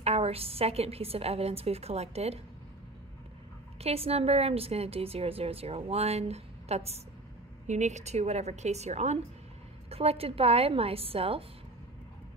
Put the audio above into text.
Our second piece of evidence we've collected. Case number, I'm just going to do 0001. That's unique to whatever case you're on. Collected by myself.